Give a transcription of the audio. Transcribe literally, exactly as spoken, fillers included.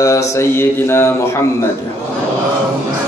Sayyidina Muhammad.